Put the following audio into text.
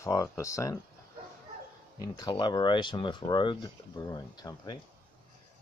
5% in collaboration with Rogue Brewing Company.